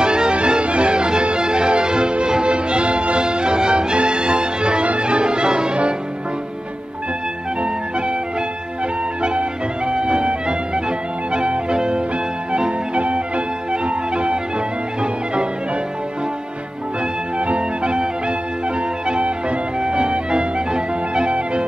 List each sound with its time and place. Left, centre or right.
0.0 s music: right
9.2 s music: right
12.9 s music: right
17.4 s music: right
19.0 s music: right